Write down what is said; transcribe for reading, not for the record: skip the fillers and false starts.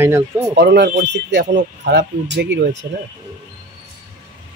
Final তো। করোনার পরিস্থিতিতে এখনো খারাপ উদ্বেগই রয়েছে না।